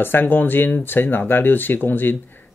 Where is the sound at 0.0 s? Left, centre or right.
Left.